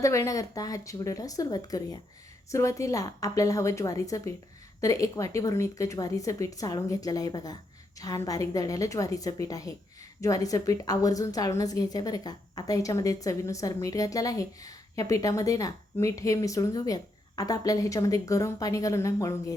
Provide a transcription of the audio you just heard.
आता वेळ न करता आजच्या व्हिडिओला सुरुवात करूया. सुरुवातीला आपल्याला हवं ज्वारीचं पीठ. तर एक वाटी भरून इतकं ज्वारीचं पीठ चाळून घेतलेलं आहे बघा. छान बारीक दळलेलं ज्वारीचं पीठ आहे. ज्वारीचं पीठ आवर्जून चाळूनच घ्यायचं आहे बरं का. आता ह्याच्यामध्ये चवीनुसार मीठ घातलेलं आहे. ह्या पिठामध्ये ना मीठ हे मिसळून घेऊयात. आता आपल्याला ह्याच्यामध्ये गरम पाणी घालून ना मळून घ्यायचं.